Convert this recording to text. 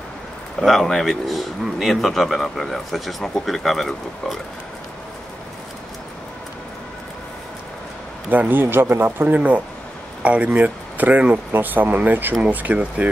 Da, ali ne vidiš. Nije to džabe napravljeno. Sad smo kupili kameru zbog toga. Da, nije džabe napravljeno, ali mi je trenutno samo, neću mu skidati.